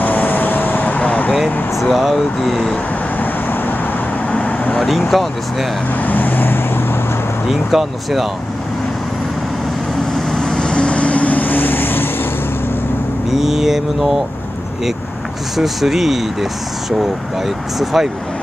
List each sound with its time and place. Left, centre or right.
0.0 s vehicle: left
1.3 s speech: centre
4.3 s vehicle: left
4.8 s speech: centre
6.0 s vehicle: left
7.4 s speech: centre
10.7 s vehicle: left
13.3 s speech: centre
15.5 s speech: centre
17.7 s speech: centre